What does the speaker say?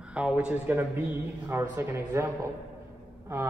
Which is going to be our second example.